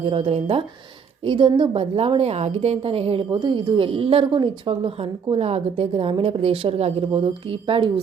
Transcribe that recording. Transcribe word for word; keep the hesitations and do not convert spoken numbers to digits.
ಆಗಿರೋದ್ರಿಂದ ಇದೊಂದು ಬದಲಾವಣೆ ಆಗಿದೆ ಅಂತಲೇ ಹೇಳ್ಬೋದು. ಇದು ಎಲ್ಲರಿಗೂ ನಿಜವಾಗ್ಲೂ ಅನುಕೂಲ ಆಗುತ್ತೆ. ಗ್ರಾಮೀಣ ಪ್ರದೇಶರಿಗಾಗಿರ್ಬೋದು, ಕೀಪ್ಯಾಡ್ ಯೂಸ್.